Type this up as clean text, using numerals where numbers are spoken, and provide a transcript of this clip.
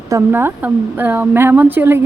না, মেহমান চলে।